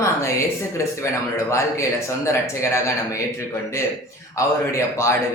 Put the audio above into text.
ஆமாங்க, இயேசு கிறிஸ்துவை நம்மளோட வாழ்க்கையில சொந்த ரட்சகராக நம்ம ஏற்றுக்கொண்டு அவருடைய பாடுகள்.